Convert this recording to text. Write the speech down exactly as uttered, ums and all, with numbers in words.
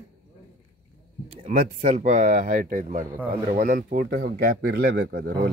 ಮತ್ತೆ ಸ್ವಲ್ಪ ಹೈಟ್ ಇದು ಮಾಡಬೇಕು. ಅಂದ್ರೆ ಒಂದೊಂದು ಫೂಟ್ ಗ್ಯಾಪ್ ಇರಲೇಬೇಕು ಅದು ರೋಲ್.